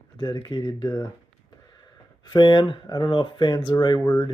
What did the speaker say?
A dedicated fan. I don't know if fan's the right word.